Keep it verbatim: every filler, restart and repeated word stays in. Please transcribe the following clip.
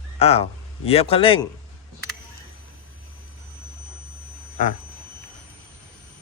อ้าว เหยียบคันเร่ง อ่ะ